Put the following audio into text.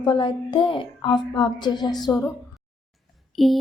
అయితే ఆఫ్ చేసేస్తారు. ఈ.